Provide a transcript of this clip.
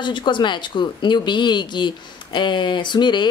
Loja de cosmético, New Big, Sumire.